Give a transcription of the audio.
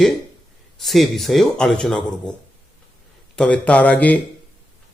সে বিষয়েও আলোচনা করব। তবে তার আগে।